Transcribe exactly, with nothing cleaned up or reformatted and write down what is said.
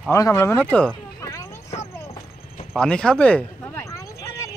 আমার কামড়াবে না তো? পানি খাবে?